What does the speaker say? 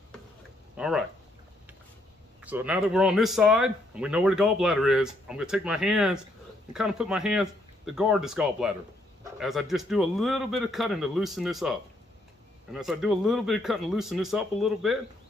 All right. So now that we're on this side and we know where the gallbladder is, I'm going to take my hands and kind of put my hands to guard this gallbladder as I just do a little bit of cutting to loosen this up. And as I do a little bit of cutting to loosen this up a little bit,